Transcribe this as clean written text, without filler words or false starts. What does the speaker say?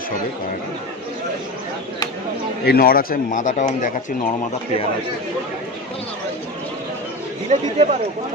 হবে পায়রাটা। এই নর আছে, মাদাটাও আমি দেখাচ্ছি, নর মাদা পেয়ার আছে। দিলে দিতে পারো।